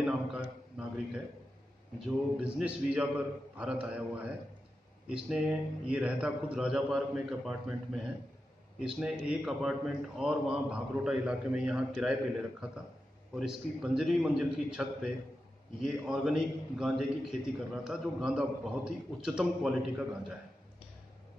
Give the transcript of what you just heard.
नाम का नागरिक है जो बिजनेस वीज़ा पर भारत आया हुआ है। इसने ये रहता खुद राजा पार्क में एक अपार्टमेंट में है। इसने एक अपार्टमेंट और वहाँ भांकरोटा इलाके में यहाँ किराए पे ले रखा था और इसकी 15वीं मंजिल की छत पे ये ऑर्गेनिक गांजे की खेती कर रहा था, जो गांजा बहुत ही उच्चतम क्वालिटी का गांजा है।